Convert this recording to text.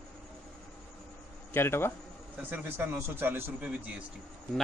क्या रेट होगा? सर सिर्फ इसका 940 रुपये विद GST।